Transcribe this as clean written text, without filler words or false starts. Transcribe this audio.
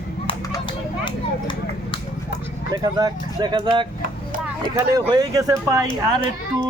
দেখা যাক, দেখা যাক, এখানে হয়ে গেছে পাই, আর একটু।